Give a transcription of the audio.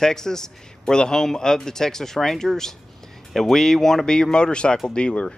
Texas. We're the home of the Texas Rangers, and we want to be your motorcycle dealer.